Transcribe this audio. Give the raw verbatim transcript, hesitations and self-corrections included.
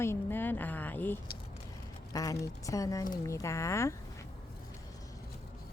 있는 아이 만 이천 원입니다.